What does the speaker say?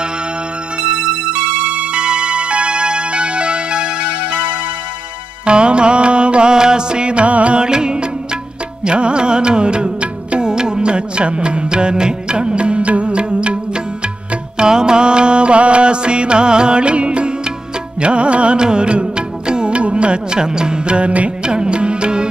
അമാവാസി നാളിൽ ഞാനൊരു പൂർണ്ണചന്ദ്രനെ കണ്ടു. അമാവാസി നാളിൽ ഞാനൊരു പൂർണ്ണചന്ദ്രനെ കണ്ടു.